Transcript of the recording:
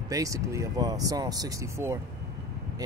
Basically of Psalm 64.